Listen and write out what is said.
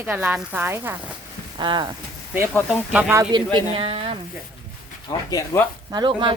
กับหลานสายค่ะ เซฟเขาต้องแกะ ประภาวินปิ่นงาม เอาแกะด้วย มาลูกมา